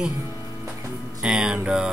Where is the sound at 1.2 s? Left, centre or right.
Centre.